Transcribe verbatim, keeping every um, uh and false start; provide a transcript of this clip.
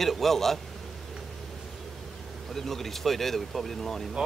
Hit it well though. I didn't look at his feet either. We probably didn't line him up.